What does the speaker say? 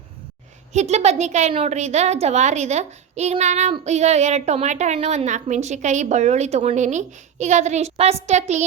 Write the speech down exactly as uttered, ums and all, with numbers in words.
ಹಿತ್ಲ ಬದ್ನಿಕಾಯಿ ನೋಡ್ರಿ, ಇದು ಜವಾರಿ ಇದು. ಈಗ ನಾನು ಈಗ ಎರಡು ಟೊಮ್ಯಾಟೊ ಹಣ್ಣು, ಒಂದು ನಾಲ್ಕು ಮೆಣ್ಸಿನ್ಕಾಯಿ, ಬೆಳ್ಳುಳ್ಳಿ ತೊಗೊಂಡೇನಿ. ಈಗ ಅದ್ರ ಫಸ್ಟ್ ಕ್ಲೀನ್.